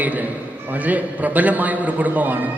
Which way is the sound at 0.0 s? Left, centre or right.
Right.